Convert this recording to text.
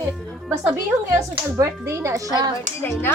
Basta bihon kaya sa ang birthday na siya. Ay, birthday na.